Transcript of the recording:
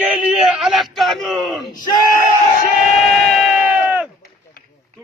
के लिए अलग कानून।